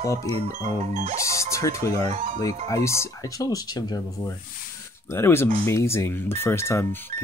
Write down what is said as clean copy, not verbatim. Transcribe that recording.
Up in Turtwig art. Like I chose Chimchar before. That it was amazing the first time.